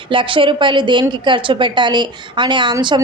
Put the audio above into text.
1,00,000 రూపాయలు దేనికి ఖర్చు పెట్టాలి అనే అంశం.